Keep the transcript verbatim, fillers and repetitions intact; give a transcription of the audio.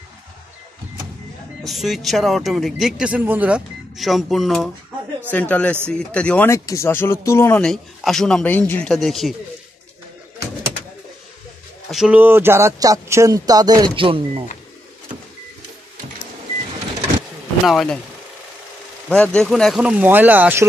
Switch ছাড়া automatic. দেখতেছেন বন্ধুরা, সম্পূর্ণ সেন্ট্রাল এসি ইত্যাদি অনেক কিছু, আসলে তুলনা নেই। আসুন আমরা ইঞ্জিনটা দেখি। আসলে যারা চাচ্ছেন তাদের জন্য। না হয় নাই ভাইয়া, দেখুন এখনো ময়লা আসলে।